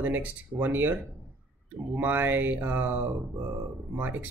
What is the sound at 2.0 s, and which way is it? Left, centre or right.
Speech, right.